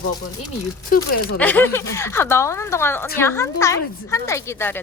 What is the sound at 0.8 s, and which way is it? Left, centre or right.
Speech, left.